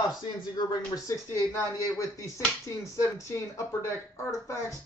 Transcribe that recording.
CNC Group break number 6898 with the 1617 Upper Deck Artifacts.